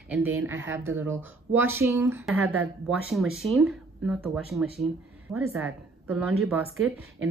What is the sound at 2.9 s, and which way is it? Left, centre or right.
A woman's voice, centre.